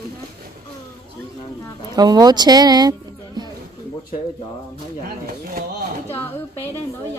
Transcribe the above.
Còn vô chế nè. Bố chế cho nó dài. Cho ư bé đây nó.